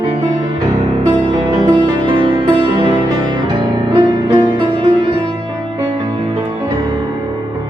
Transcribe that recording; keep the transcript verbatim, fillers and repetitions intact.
(no speech)